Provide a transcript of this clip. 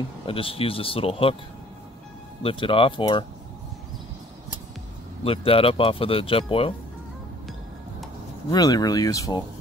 I just use this little hook, lift it off or lift that up off of the Jetboil. Really, really useful.